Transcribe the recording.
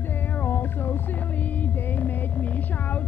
They're all so silly, they make me shout.